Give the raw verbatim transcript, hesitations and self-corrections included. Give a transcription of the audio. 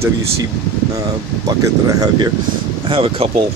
W C uh, bucket that I have here. I have a couple.